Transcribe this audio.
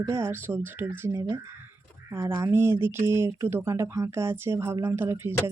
আর সবজি টবজি নেবে। আর আমি এদিকে একটু দোকানটা ফাঁকা আছে, ভাবলাম তাহলে ফ্রিজটা।